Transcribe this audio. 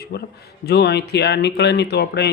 બરાબર. જો અહીંથી આ નીકળે નહીં તો આપણે.